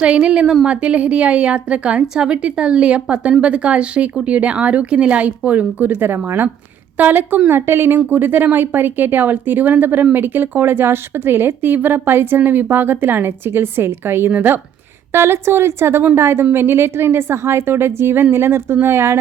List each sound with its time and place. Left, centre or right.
0.0 s a woman's voice: centre; by 19.2 s right